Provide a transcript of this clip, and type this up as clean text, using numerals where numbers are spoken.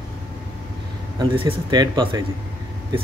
And this is the third passage. This